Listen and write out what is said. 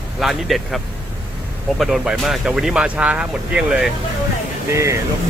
ร้านนี้เด็ดครับ ผมมาโดนบ่อยมาก แต่วันนี้มาช้าฮะหมดเกลี้ยงเลย นี่ลวก